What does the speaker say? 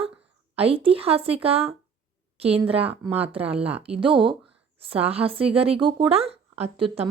ಐತಿಹಾಸಿಕ ಕೇಂದ್ರ ಮಾತ್ರ ಅಲ್ಲ, ಇದು ಸಾಹಸಿಗರಿಗೂ ಕೂಡ ಅತ್ಯುತ್ತಮ.